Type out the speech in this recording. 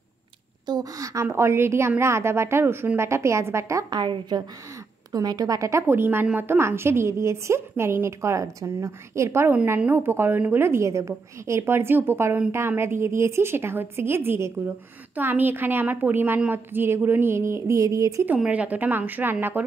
তো অলরেডি আমরা আদা বাটা, রসুন বাটা, পেঁয়াজ বাটা আর টমেটো বাটাটা পরিমাণ মতো মাংসে দিয়ে দিয়েছি ম্যারিনেট করার জন্য। এরপর অন্যান্য উপকরণগুলো দিয়ে দেবো। এরপর যে উপকরণটা আমরা দিয়ে দিয়েছি সেটা হচ্ছে গিয়ে জিরে গুঁড়ো। তো আমি এখানে আমার পরিমাণ মতো জিরে গুঁড়ো নিয়ে নিয়ে দিয়ে দিয়েছি। তোমরা যতটা মাংস রান্না করবে।